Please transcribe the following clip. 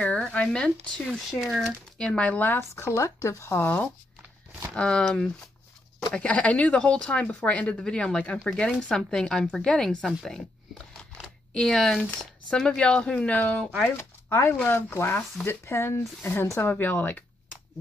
I meant to share in my last collective haul. I knew the whole time before I ended the video, I'm like, I'm forgetting something, I'm forgetting something. And some of y'all who know, I love glass dip pens, and some of y'all are like,